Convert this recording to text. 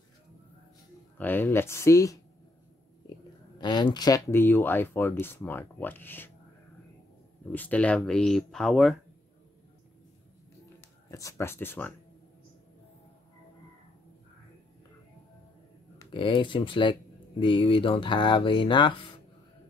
Okay, let's see and check the UI for this smartwatch. We still have a power. Let's press this one. Okay, seems like we don't have enough.